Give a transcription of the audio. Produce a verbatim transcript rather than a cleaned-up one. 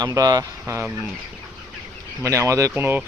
আমরা মানে আমাদের কোনো।